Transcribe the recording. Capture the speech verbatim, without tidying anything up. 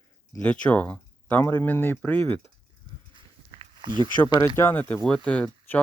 Для чого? Там ремінний привід. Якщо перетягнете, будете.